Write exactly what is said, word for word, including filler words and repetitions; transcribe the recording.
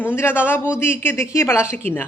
মন্দিরা দাদা বৌদিকে দেখিয়ে এবার আসে কিনা।